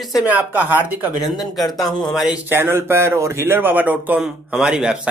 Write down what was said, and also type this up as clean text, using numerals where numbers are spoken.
से मैं आपका हार्दिक अभिनंदन करता हूं हमारे इस चैनल पर और healerbaba.com हमारी वेबसाइट।